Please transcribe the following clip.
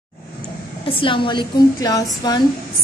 Assalamu alaikum, class 1.